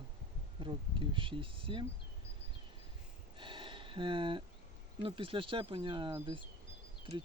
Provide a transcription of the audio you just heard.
Років 6-7. Ну, після щеплення десь.